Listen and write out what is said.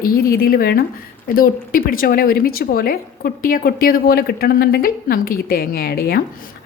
ഈ രീതിയിൽ വേണം. ഇത് ഒട്ടിപ്പിടിച്ച പോലെ ഒരുമിച്ച് പോലെ കൊട്ടിയതുപോലെ കിട്ടണമെന്നുണ്ടെങ്കിൽ നമുക്ക് ഈ തേങ്ങ ആഡ് ചെയ്യാം.